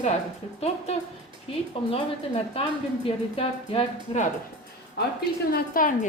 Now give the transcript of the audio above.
Градусів. Тобто 6 помножити на тангенс 55 градусів. А оскільки у нас тангенс